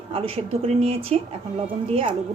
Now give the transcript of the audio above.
আলু সেদ্ধ করে নিয়েছি। এখন লবণ দিয়ে আলুগুলো।